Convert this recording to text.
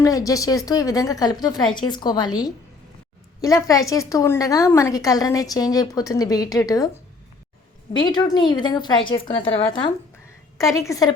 Adjust చేస్తూ ఈ విధంగా కలుపుతూ ఫ్రై చేసుకోవాలి. ఇలా ఫ్రై చేస్తూ ఉండగా మనకి కలర్ అనేది చేంజ్ అయిపోతుంది బీట్రూట్ని ఈ విధంగా ఫ్రై చేసుకున్న తర్వాత కర్రీకి.